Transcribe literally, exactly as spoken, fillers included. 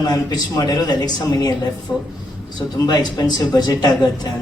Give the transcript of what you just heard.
ನಾನು ಪಿಚ್ ಮಾಡಿರೋದು Alexa mini L F. So ತುಂಬ ಎಕ್ಸ್ಪೆನ್ಸಿವ್ ಬಜೆಟ್ ಆಗುತ್ತೆ.